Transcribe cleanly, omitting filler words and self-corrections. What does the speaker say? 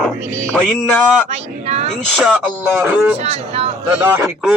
வ இன்னா இன்ஷா அல்லாஹு லலாஹிகூன்.